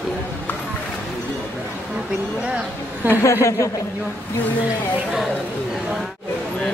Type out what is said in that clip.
อยู่เป็นอยู่เด้อ อยู่เป็นอยู่ อยู่เลย